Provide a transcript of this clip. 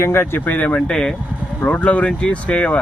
ముఖ్యంగా చెప్పేది ఏమంటే రోడ్ల గురించి.